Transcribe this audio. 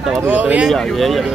Papi, Dios te bendiga. Bien.